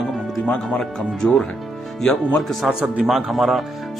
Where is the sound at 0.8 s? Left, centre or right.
Centre.